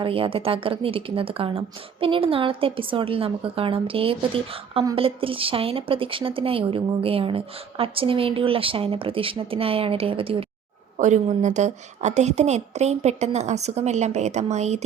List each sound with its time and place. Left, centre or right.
0.0 s a woman's voice: right